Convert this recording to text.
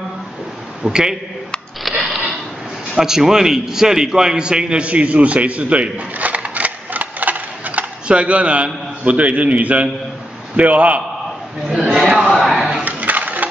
？OK。那请问你这里关于声音的叙述谁是对的？帅哥男不对，这是女生。6号。